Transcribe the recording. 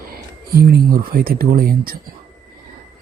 Evening ஒரு 5:30 போல் ஏஞ்சோம்.